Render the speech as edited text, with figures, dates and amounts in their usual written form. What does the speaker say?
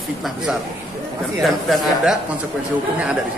Fitnah besar dan ada konsekuensi hukumnya ada di sini.